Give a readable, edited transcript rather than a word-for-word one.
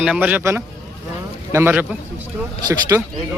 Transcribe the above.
Number చెప్పాను, number చెప్పు. 62.